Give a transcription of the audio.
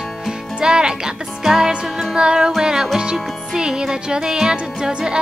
Dad, I got the scars from tomorrow, and I wish you could see that you're the antidote to